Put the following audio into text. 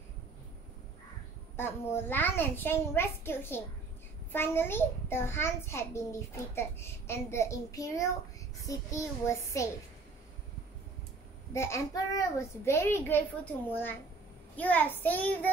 But Mulan and Shang rescued him. Finally, the Huns had been defeated and the imperial city was saved. The emperor was very grateful to Mulan. "You have saved